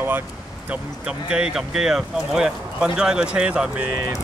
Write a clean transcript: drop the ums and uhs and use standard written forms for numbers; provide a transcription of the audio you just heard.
話撳撳機撳機啊，哦，冇嘢，瞓咗喺個車上面。